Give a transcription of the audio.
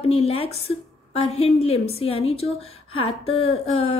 अपनी लेग्स और hind limbs यानी जो हाथ।